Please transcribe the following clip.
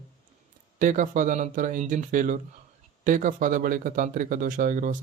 Take off ಆದ ನಂತರ engine failure, take off ಆದ ಬಳಿಕ ತಾಂತ್ರಿಕ ದೋಷ ಆಗಿರುವ.